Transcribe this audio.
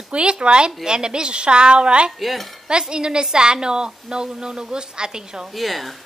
Squid, right? Yeah. And a bit sour, right? Yeah. But Indonesia, no good, I think so. Yeah.